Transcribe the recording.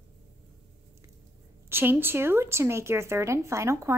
Chain 2 to make your third and final corner.